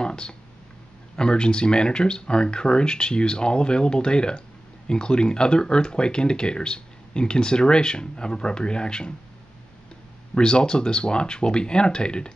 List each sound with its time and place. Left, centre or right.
0.0 s a sound: left
1.1 s speech: left
10.3 s speech: left